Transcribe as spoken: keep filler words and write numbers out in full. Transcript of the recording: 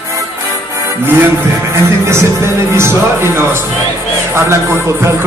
Mienten, enciendes el televisor y nos ven. Hablan con total.